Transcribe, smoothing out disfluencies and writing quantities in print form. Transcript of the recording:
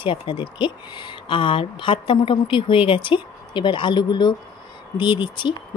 আপনাদেরকে। আর ভাতটা মোটামুটি হয়ে গেছে, এবার আলুগুলো দিয়ে দিচ্ছি।